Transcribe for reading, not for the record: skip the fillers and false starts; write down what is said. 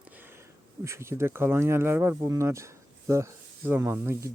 Bu şekilde kalan yerler var. Bunlar da zamanla.